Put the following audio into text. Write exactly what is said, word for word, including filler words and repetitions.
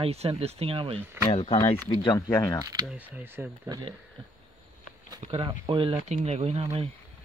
High scent this thing away. Yeah, look how nice big junk here, you know. Nice high scent. Okay. Look at that oil that thing like going on, boy.